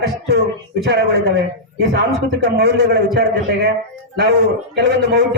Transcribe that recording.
ಸಾಕಷ್ಟು ವಿಚಾರಗಳಿದ್ದಾವೆ. ಈ ಸಾಂಸ್ಕೃತಿಕ ಮೌಲ್ಯಗಳ ವಿಚಾರದ ಜೊತೆಗೆ ನಾವು ಕೆಲವೊಂದು ಮೌಢ್ಯ.